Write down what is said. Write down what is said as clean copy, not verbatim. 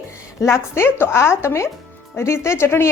લાગશે. તો આ તમે રીતે ચટણી.